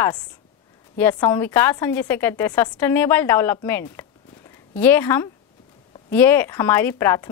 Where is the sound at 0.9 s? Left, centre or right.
Centre.